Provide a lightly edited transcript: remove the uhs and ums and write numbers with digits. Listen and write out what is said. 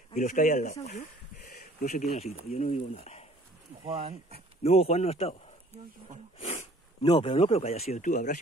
Y los que hay al lado. No sé quién ha sido, yo no digo nada. Juan. No, Juan no ha estado. No, pero no creo que haya sido tú, habrá sido.